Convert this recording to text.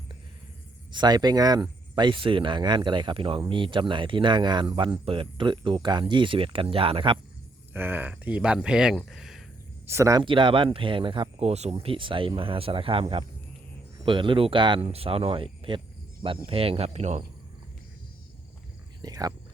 ใส่ไปงานไปสื่อหนางานก็ได้ครับพี่น้องมีจำหน่ายที่หน้างานวันเปิดฤดูกาล 21 กันยานะครับ ที่บ้านแพง สนามกีฬาบ้านแพงนะครับ โกสุมพิสัยมหาสารคามครับ เปิดฤดูกาลสาวน้อยเพชรบ้านแพงครับพี่น้อง นี่ครับ